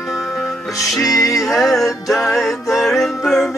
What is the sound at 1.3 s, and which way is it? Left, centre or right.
Music, centre.